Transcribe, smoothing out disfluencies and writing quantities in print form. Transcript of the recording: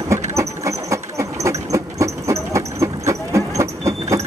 (no speech)